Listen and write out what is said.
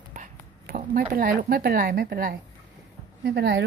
เพราะไม่เป็นไรลูกไม่เป็นไรไม่เป็นไร ไม่เป็นไร